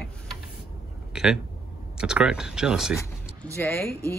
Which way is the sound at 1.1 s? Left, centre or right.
Centre.